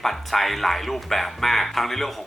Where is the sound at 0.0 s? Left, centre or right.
Centre.